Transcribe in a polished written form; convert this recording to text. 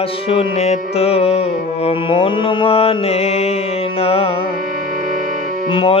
শুনে তো মন মানে না। মন।